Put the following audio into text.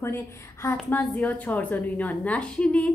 کنید. حتما زیاد چارزانو اینا نشینید.